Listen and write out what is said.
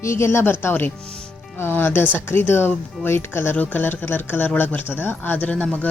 ಈಗೆಲ್ಲ ಬರ್ತಾವ್ರಿ. ಅದು ಸಕ್ರಿದು white colour, colour colour colour ಒಳಗೆ ಬರ್ತದೆ. ಆದ್ರೆ ನಮಗೆ.